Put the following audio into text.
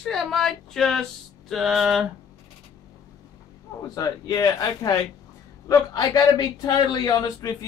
I might just, what was I? Yeah, okay. Look, I gotta be totally honest with you.